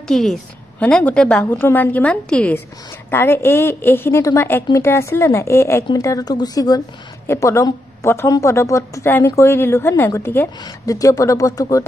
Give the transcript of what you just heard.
30, হয়নে? গোটেই বাহুটোৰ মান কিমান? 30। তাৰে এইখিনি তোমাৰ 1 মিটাৰ আছিলে নাই? এই 1 মিটাৰটোতো গুচি গ'ল। এই প্ৰথম পদপথটোতে আমি কৰি দিলোঁ, হয় নাই? গতিকে দ্বিতীয় পদপথটো কৰোঁতে।